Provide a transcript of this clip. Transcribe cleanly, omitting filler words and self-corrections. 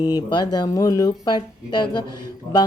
పదములు పట్టగా.